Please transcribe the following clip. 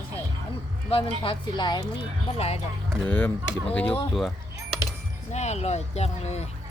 ใช่มันว่ามันผักสิหลายมันบ่หลายดอก เดี๋ยวมันก็ยุบตัว น่าอร่อยจังเลย